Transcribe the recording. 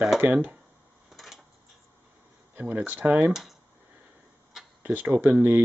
Back end. And when it's time, just open the